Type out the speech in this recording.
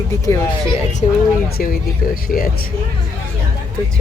ওইদিকেও শুয়ে আছে, ওই যে ওইদিকেও শুয়ে আছে। তো।